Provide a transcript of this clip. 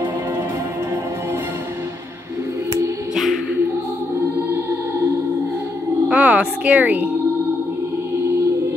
Yeah. Oh, scary.